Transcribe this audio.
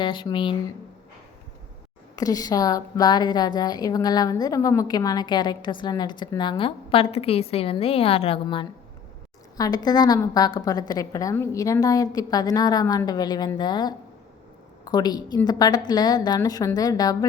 Jasmine, Trisha, Bharathi Raja இவங்கெல்லாம் வந்து ரொம்ப முக்கியமான கேரக்டர்ஸில் நடிச்சிருந்தாங்க. படத்துக்கு இசை வந்து ஏஆர் ரகுமான். அடுத்ததாக நம்ம பார்க்க போகிற திரைப்படம் 2016ஆம் ஆண்டு வெளிவந்த கொடி. இந்த படத்தில் தனுஷ் வந்து டபுள்